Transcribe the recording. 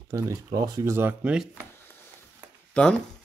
Denn ich brauche es, wie gesagt, nicht. Dann